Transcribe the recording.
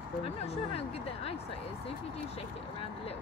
I'm not sure how good their eyesight is, so if you do shake it around a little.